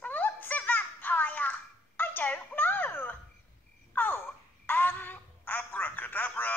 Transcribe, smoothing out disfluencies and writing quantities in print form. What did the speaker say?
What's a vampire? I don't know. Oh, Abracadabra.